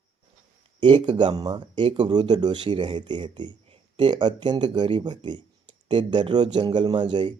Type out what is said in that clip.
એક ગામમાં એક વૃદ્ધ ડોશી રહેતી હતી. તે અત્યંત ગરીબ હતી. તે દરરોજ જંગલમાં જઈ.